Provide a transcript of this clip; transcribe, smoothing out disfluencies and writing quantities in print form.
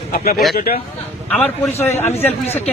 আপনার পরিচয়টা? আমার পরিচয়, আমি জেল পুলিশের।